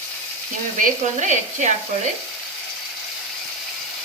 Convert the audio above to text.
ನಿಮಗೆ ಬೇಕು ಅಂದರೆ ಹೆಚ್ಚಿ ಹಾಕ್ಕೊಳ್ಳಿ.